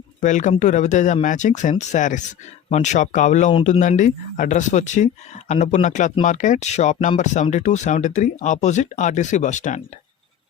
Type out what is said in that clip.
Welcome to Raviteja Matchings and Sarees. మన shop కావలిలో ఉంటుందండి. Address వచ్చి Annapurna cloth market, shop number 72, 73, opposite RTC bus stand.